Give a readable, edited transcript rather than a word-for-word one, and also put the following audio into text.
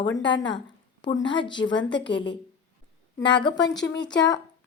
भावंडांना पुन्हा जिवंत केले. नागपंचमीच्या.